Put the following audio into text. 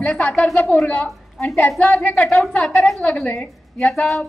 आपल्या सातारचा पोरगा आणि त्याचं आज हे कटआउट साताऱ्यात लागलंय, याचा.